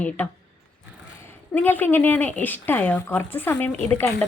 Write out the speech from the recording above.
കേട്ടോ. നിങ്ങൾക്ക് എങ്ങനെയാണ്, ഇഷ്ടമായോ? കുറച്ച് സമയം ഇത് കണ്ട.